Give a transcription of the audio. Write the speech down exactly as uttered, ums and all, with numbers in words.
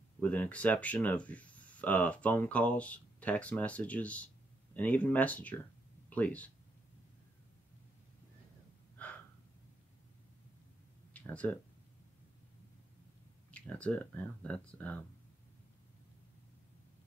With an exception of uh, phone calls, text messages, and even Messenger. Please. That's it. That's it. Yeah, that's um.